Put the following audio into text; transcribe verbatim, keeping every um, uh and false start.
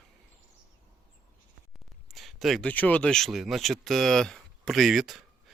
Так, до чого дійшли? Значить, е, привід.